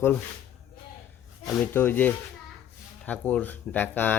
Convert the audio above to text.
আমি তো ওই যে ঠাকুর ডাকা।